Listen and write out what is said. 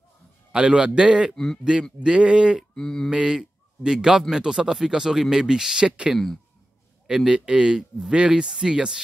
Hallelujah. The government of South Africa, sorry, may be shaken in a very serious.